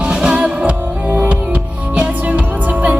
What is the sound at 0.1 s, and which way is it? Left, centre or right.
Music, centre.